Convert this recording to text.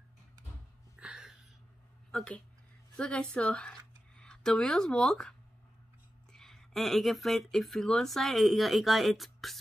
Okay, so guys, so the wheels work, and it can fit. If you go inside, it got its.